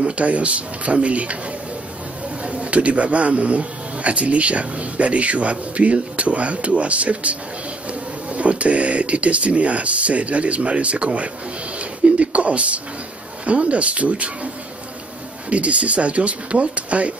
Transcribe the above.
Omotayo's family to the Baba and Momo at Ilesha that they should appeal to her to accept what the destiny has said, that is marrying second wife. In the course, I understood the deceased has just bought her.